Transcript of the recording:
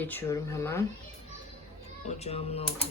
Geçiyorum hemen. Ocağımın altına.